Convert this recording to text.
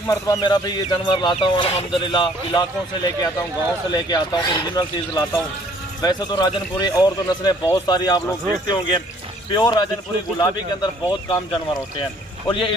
मरतबा मेरा भी ये जानवर लाता हूँ अल्हम्दुलिल्लाह, इलाकों से लेके आता हूँ, गाँव से लेके आता हूँ, ओरिजिनल चीज़ लाता हूँ। वैसे तो राजनपुरी और तो नस्लें बहुत सारी आप लोग देखते होंगे, प्योर राजनपुरी गुलाबी के अंदर बहुत कम जानवर होते हैं और ये।